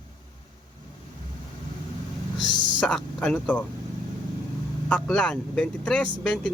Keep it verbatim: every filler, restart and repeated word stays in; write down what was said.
Sa ano to? Aklan, twenty-three, twenty-nine.